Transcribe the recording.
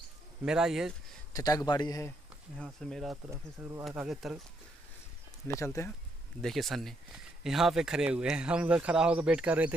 मेरा ये चचा की बाड़ी है, यहाँ से मेरा तरफ है सगरो आगे तरफ ले चलते हैं। देखिए सन्नी यहाँ पे खड़े हुए हैं, हम उधर खड़ा होकर वेट कर रहे थे।